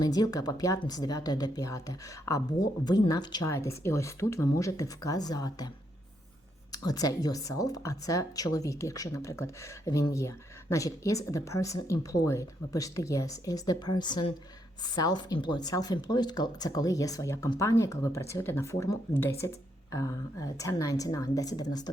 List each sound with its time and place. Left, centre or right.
0.0 s speech: centre